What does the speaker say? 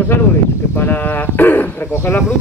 Árboles que para recoger la fruta.